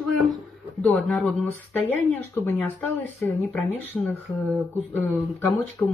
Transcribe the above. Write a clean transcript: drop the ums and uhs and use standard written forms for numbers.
До однородного состояния, чтобы не осталось непромешанных комочков.